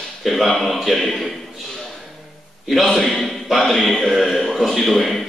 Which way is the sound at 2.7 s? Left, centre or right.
Centre.